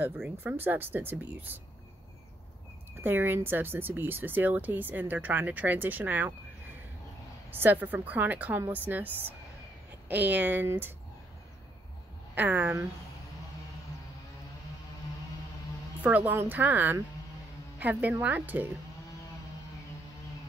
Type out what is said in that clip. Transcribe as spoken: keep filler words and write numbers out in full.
Recovering from substance abuse. They're in substance abuse facilities and they're trying to transition out, suffer from chronic homelessness, and um, for a long time have been lied to.